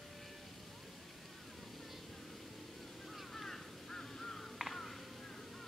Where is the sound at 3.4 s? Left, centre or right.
Centre.